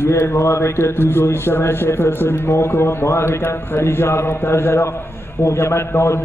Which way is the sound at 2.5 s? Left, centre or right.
Left.